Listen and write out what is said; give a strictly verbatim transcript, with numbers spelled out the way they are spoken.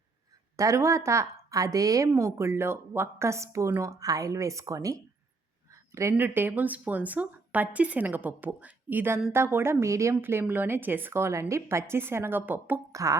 తరువాత అదే మూకుళ్ళో ఒక్క స్పూను ఆయిల్ వేసుకొని రెండు టేబుల్ స్పూన్స్ పచ్చి శనగపప్పు, ఇదంతా కూడా మీడియం ఫ్లేమ్లోనే చేసుకోవాలండి. పచ్చి శనగపప్పు కా.